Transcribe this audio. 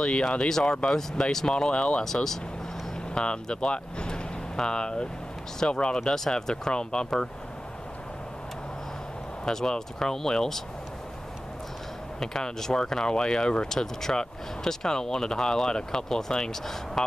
These are both base model LSs. The black Silverado does have the chrome bumper as well as the chrome wheels. And kind of just working our way over to the truck. Just kind of wanted to highlight a couple of things.